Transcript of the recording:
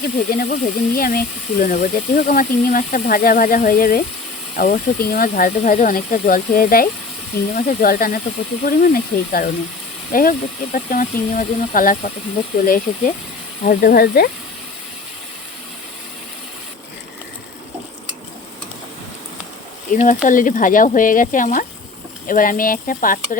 ভেজে নেবো, ভেজে নিয়ে আমি একটু তুলে নেবো। যেতে হোক আমার চিংড়ি মাছটা ভাজা ভাজা হয়ে যাবে। অবশ্য চিংড়ি মাছ ভাজতে ভাজতে অনেকটা জল ছেড়ে দেয়, চিংড়ি মাছের জল টানে তো প্রচুর পরিমাণে, সেই কারণে। যাই হোক, দেখতেই পাচ্ছি আমার চিংড়ি মাছগুলো কালার কত সুন্দর চলে এসেছে ভাজতে ভাজতে। চিংড়ি মাছটা অলরেডি ভাজাও হয়ে গেছে আমার। এবার আমি একটা পাত্রে।